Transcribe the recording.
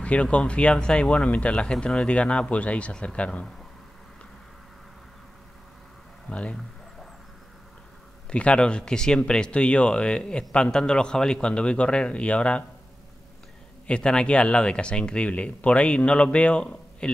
Cogieron confianza y bueno, mientras la gente no les diga nada, pues ahí se acercaron. ¿Vale? Fijaros que siempre estoy yo espantando a los jabalíes cuando voy a correr y ahora están aquí al lado de casa, increíble. Por ahí no los veo.